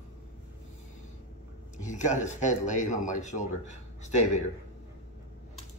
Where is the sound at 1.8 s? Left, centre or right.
Left.